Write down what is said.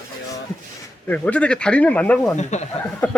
네, 어쨌든 이렇게 다리는 만나고 갑니다.